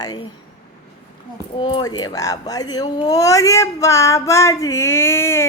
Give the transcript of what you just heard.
ও রে বাবা রে, ও রে বাবা রে।